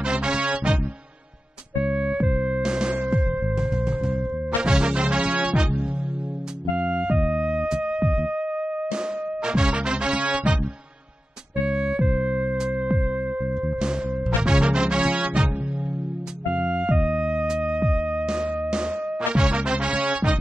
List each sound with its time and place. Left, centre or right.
0.0 s music: right
1.9 s music: right
3.1 s music: right
11.6 s music: right
16.5 s music: right